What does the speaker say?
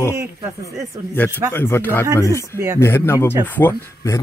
Was es ist. Und diese Jetzt übertreibt man nicht. Wir hätten aber bevor, wir hätten